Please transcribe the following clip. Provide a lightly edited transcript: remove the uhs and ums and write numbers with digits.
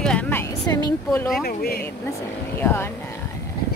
May swimming pool, oh. Liit na sila. Yan.